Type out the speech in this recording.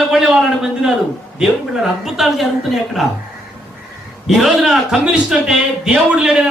వాళ్ళ మందిరాలు. దేవుని బిడ్డలు అద్భుతాలు జరుగుతున్నాయి అక్కడ. ఈ రోజున కమ్యూనిస్ట్ అంటే దేవుడు లేడని.